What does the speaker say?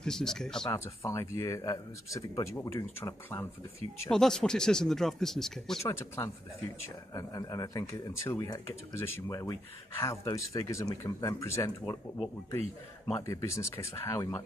Business case. About a 5-year specific budget. What we're doing is trying to plan for the future. Well, that's what it says in the draft business case. We're trying to plan for the future, and I think until we get to a position where we have those figures and we can then present what might be a business case for how we might